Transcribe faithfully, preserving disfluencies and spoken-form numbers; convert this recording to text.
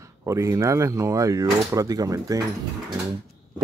Originales no hay, yo vivo prácticamente en, en un